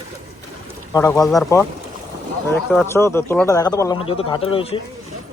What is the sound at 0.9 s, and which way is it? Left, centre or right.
Speech, centre.